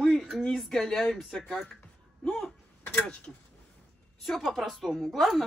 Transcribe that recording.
Мы не изгаляемся как... Ну, девочки, все по-простому. Главное,